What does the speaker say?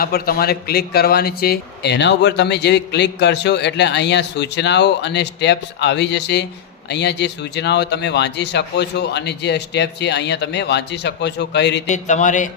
પર તમારે ક્લિક કરવાની છે. એના ઉપર તમે જેવી ક્લિક કરશો એટલે અહીંયા સૂચનાઓ અને સ્ટેપ્સ આવી જશે. અહીંયા જે સૂચનાઓ તમે વાંચી શકો છો અને જે સ્ટેપ છે અહીંયા તમે વાંચી શકો છો કઈ રીતે તમારે.